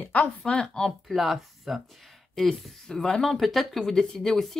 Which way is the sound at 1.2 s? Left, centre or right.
Centre.